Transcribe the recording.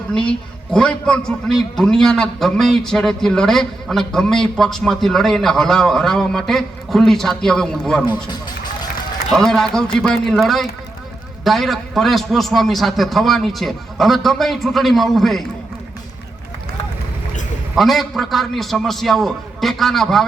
ની કોઈ પણ ચૂંટણી દુનિયાના ગમે એ છેડેથી લડે અને ગમે એ પક્ષમાંથી લડે, એને હરાવવા માટે ખુલ્લી છાતી હવે ઊભવાનો છે. હવે રાઘવજીભાઈની લડાઈ ડાયરેક્ટ પરેશ ગોસ્વામી સાથે થવાની છે. હવે ગમે એ ચૂંટણીમાં ઉભે, અનેક પ્રકારની સમસ્યાઓ ટેકાના ભાવે.